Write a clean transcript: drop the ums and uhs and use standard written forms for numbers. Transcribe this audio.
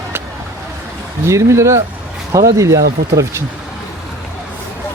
20 lira para değil yani fotoğraf için.